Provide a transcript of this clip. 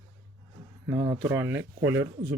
На натуральний колір.